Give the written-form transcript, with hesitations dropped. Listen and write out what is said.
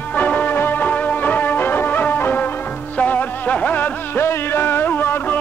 Səhər-səhər seyrə vardım.